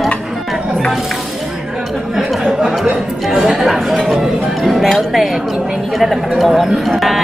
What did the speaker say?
แล้วแต่กินในนี้ก็ได้แต่มันร้อน